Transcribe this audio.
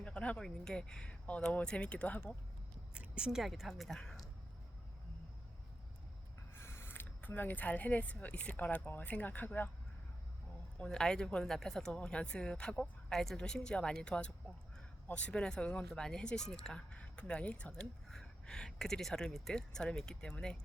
생각을 하고 있는 게 너무 재밌기도 하고 신기하기도 합니다. 분명히 잘 해낼 수 있을 거라고 생각하고요. 오늘 아이들 보는 앞에서도 연습하고 아이들도 심지어 많이 도와줬고 주변에서 응원도 많이 해주시니까 분명히 저는 그들이 저를 믿듯 저를 믿기 때문에.